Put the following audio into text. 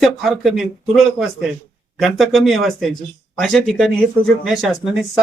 फार कमी, तुरळक वस्त्या आहेत, घनता कमी आहे वस्त्यांची. अशा ठिकाणी हे प्रोजेक्ट न्या शासनाने.